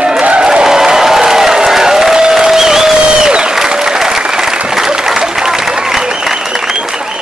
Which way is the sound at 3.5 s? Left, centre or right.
Centre.